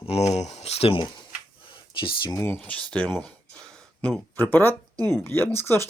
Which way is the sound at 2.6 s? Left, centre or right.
Centre.